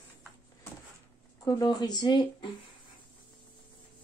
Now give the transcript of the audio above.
Coloriser.